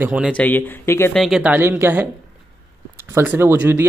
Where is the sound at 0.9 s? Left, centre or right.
Left.